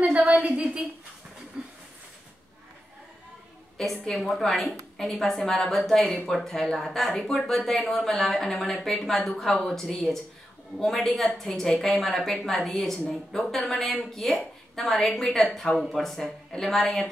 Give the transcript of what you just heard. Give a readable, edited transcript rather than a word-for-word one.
મેં દવા લીધી હતી. એસકે મોટવાણી, એની પાસે મારા બધાય રિપોર્ટ થયેલા હતા. રિપોર્ટ બધાય નોર્મલ આવે અને મને પેટમાં દુખાવો જ રહે જ, વોમિટિંગ જ થઈ જાય, કંઈ મારા પેટમાં રહે જ નહીં. ડૉક્ટર મને એમ કહે તમારે એડમિટ જ થવું પડશે, એટલે મારે અહીંયા.